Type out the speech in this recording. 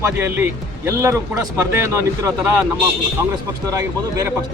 ಉಪಾಧಿಯಲ್ಲಿ ಎಲ್ಲರೂ ಕೂಡ ಸ್ಪರ್ಧೆಯನ್ನು ನಿಂತಿರೋ ಥರ ನಮ್ಮ ಕಾಂಗ್ರೆಸ್ ಪಕ್ಷದವರಾಗಿರ್ಬೋದು, ಬೇರೆ ಪಕ್ಷ.